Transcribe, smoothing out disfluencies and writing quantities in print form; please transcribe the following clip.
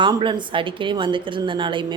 Ambulance அடிக்கடி வந்துக்கிட்டு இருந்தனாலையுமே.